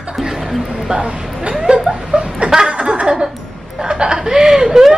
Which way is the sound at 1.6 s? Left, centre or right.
Right.